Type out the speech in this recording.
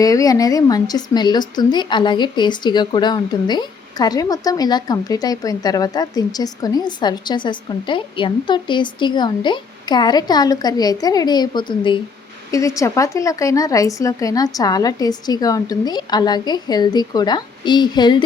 Gravy అనేది మంచి smell వస్తుంది, అలాగే టేస్టీగా కూడా ఉంటుంది. కర్రీ మొత్తం ఇలా కంప్లీట్ అయిపోయిన తర్వాత దించేసుకొని సర్వ్ చేసేసుకుంటే ఎంతో టేస్టీగా ఉండే క్యారెట్ ఆలు కర్రీ అయితే రెడీ అయిపోతుంది. ఇది చపాతీలకైనా రైస్లోకైనా చాలా టేస్టీగా ఉంటుంది, అలాగే హెల్దీ కూడా. ఈ హెల్దీ.